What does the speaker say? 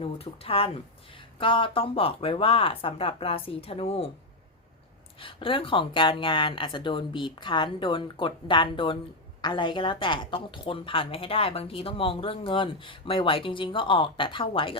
นูทุกท่าน ก็ต้องบอกไว้ว่าสำหรับราศีธนู เรื่องของการงานอาจจะโดนบีบคั้น โดนกดดัน โดนอะไรก็แล้วแต่ต้องทนผ่านไปให้ได้ บางทีต้องมองเรื่องเงิน ไม่ไหวจริง ๆ ก็ออก แต่ถ้าไหวก็